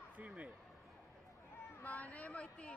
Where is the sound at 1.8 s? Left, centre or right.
Left.